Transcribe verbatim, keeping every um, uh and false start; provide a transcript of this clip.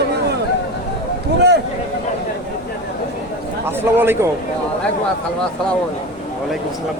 আসসালামু আলাইকুম। ওয়ালাইকুম আসসালাম। ওয়ালাইকুম সালাম।